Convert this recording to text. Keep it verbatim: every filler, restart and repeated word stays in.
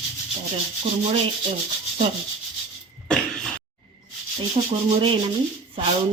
तर कुरमुरे, सॉरी, तर इथं कुरमुरे आहे ना मी चाळून.